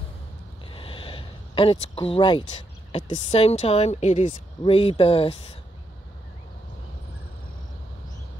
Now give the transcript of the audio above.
And it's great. At the same time, it is rebirth.